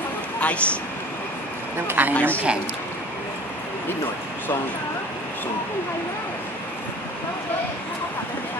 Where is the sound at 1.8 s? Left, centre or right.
Right.